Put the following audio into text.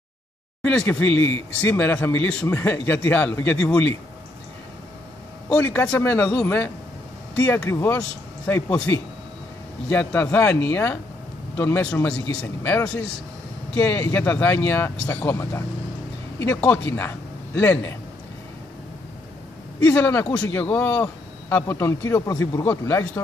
Φίλες και φίλοι, σήμερα θα μιλήσουμε για τι άλλο, για τη Βουλή. Όλοι κάτσαμε να δούμε τι ακριβώς θα ειπωθεί για τα δάνεια των μέσων μαζικής ενημέρωσης και για τα δάνεια στα κόμματα. Είναι κόκκινα, λένε. Ήθελα να ακούσω κι εγώ από τον κύριο Πρωθυπουργό τουλάχιστον.